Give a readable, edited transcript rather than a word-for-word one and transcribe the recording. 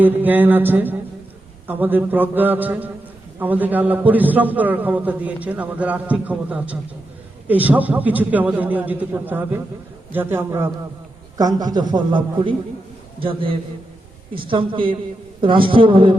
জ্ঞান আছে, আমাদের প্রজ্ঞা আছে, আমাদেরকে আল্লাহ পরিশ্রম করার ক্ষমতা দিয়েছেন, আমাদের আর্থিক ক্ষমতা আছে। এই সব কিছুকে আমাদের নিয়োজিত করতে হবে যাতে আমরা কাঙ্ক্ষিত ফল লাভ করি, যাতে ইসলামকে রাষ্ট্রীয়ভাবে।